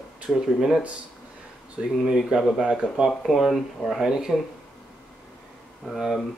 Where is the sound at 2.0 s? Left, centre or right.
Centre.